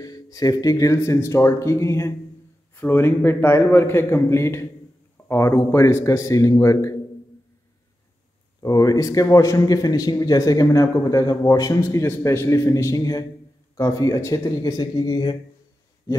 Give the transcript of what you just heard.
Safety grills install की गई हैं। फ्लोरिंग पे टाइल वर्क है कंप्लीट और ऊपर इसका सीलिंग वर्क। तो इसके वॉशरूम की फिनिशिंग भी जैसे कि मैंने आपको बताया था, वॉशरूम्स की जो स्पेशली फिनिशिंग है काफ़ी अच्छे तरीके से की गई है।